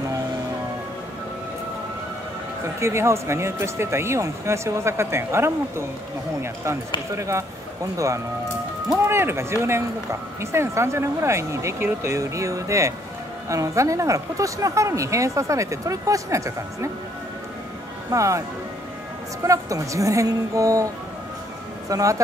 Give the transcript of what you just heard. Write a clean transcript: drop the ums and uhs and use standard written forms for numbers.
そのキュービーハウスが入居してたイオン東大阪店荒本の方にあったんですけど、それが今度はモノレールが10年後か2030年ぐらいにできるという理由で、残念ながら今年の春に閉鎖されて取り壊しになっちゃったんですね。まあ少なくとも10年後その新